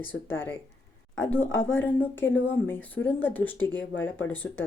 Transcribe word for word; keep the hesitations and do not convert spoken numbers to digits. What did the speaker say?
ಅದು ಅವರನ್ನು ಕೆಲವೊಮ್ಮೆ ಸುರಂಗ ದೃಷ್ಟಿಗೆ ಒಳಪಡಿಸುತ್ತದೆ.